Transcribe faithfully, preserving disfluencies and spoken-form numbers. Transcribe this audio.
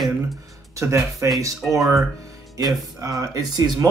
To that face, or if uh, it sees